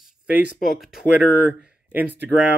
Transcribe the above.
Facebook, Twitter, Instagram.